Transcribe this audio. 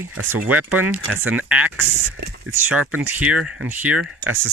As a weapon, as an axe. It's sharpened here and here as a